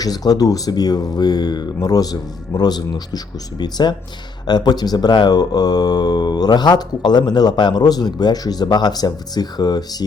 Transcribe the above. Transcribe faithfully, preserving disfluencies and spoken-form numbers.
Закладу собі в морозив, морозивну штучку собі це. Е, Потім забираю е, рогатку, але мене лапає морозивник, бо я щось забагався в цих е, всіх.